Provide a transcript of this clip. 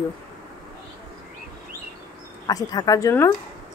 পাশে থাকার জন্য।